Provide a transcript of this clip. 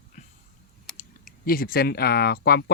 20 เซนความก